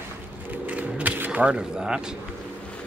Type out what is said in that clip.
There's part of that.